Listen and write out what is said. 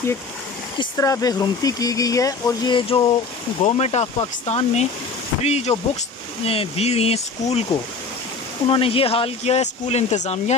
ये किस तरह बेहुरमती की गई है। और ये जो गवर्नमेंट ऑफ पाकिस्तान ने फ्री जो बुक्स दी हुई हैं स्कूल को, उन्होंने ये हाल किया है स्कूल इंतज़ामिया।